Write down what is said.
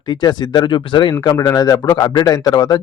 Teachers ఇద్దరు చూపిస్తారు. Incomplete అనేది అప్పుడు అప్డేట్ అయిన తర్వాత.